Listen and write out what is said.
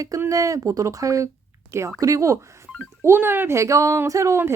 끝내보도록 할게요. 그리고 오늘 배경, 새로운